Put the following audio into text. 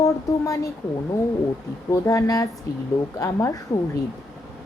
বর্ধমানে কোনো অতি প্রধানা স্ত্রীলোক আমার সুহৃদ।